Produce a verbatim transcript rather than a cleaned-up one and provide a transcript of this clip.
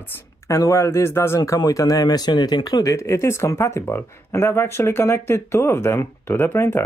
And while this doesn't come with an A M S unit included, it is compatible, and I've actually connected two of them to the printer.